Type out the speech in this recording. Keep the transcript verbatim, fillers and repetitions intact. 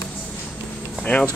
And let's